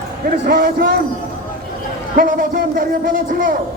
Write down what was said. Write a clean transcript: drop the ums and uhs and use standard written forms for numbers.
তিনি 6 জন গোলাবাজন দাঁড়িয়ে বলেছিল।